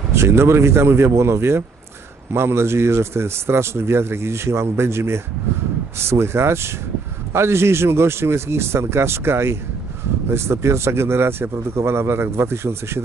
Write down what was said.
Dzień dobry, witamy w Jabłonowie. Mam nadzieję, że w ten straszny wiatr, jaki dzisiaj mamy, będzie mnie słychać. A dzisiejszym gościem jest Nissan Qashqai. Jest to pierwsza generacja produkowana w latach 2007.